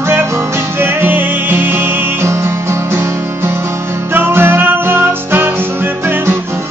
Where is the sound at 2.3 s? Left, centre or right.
Right.